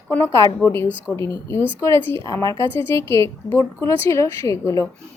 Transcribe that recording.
কোনো cardboard use করিনি, use করেছি আমার কাছে যেই কেক বোর্ডগুলো ছিল সেগুলো।